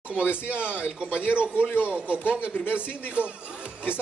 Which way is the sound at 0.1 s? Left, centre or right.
Right.